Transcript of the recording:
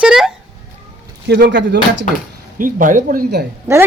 রে? কে দোল খাচ্ছে? দোল খাচ্ছে কে? তুই বাইরে পড়েছি তাই। দাদা।